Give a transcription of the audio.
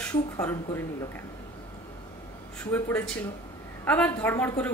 সুখ হরণ করে নিল কেন? শুয়ে পড়েছিল, আবার ধড়মড় করে।